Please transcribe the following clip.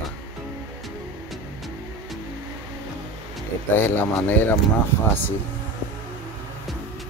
Esta es la manera más fácil.